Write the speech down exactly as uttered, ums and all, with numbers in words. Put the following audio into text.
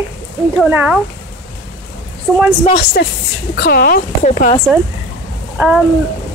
Until now. Someone's lost their f- car, poor person. Um.